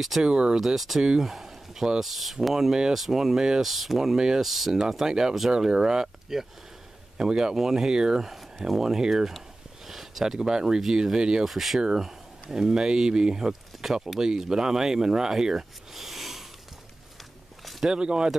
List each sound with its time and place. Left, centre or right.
0.2 s speech: right
0.6 s speech: centre
3.6 s speech: centre
8.3 s speech: centre
11.4 s speech: centre
17.6 s a sound: centre
17.9 s speech: right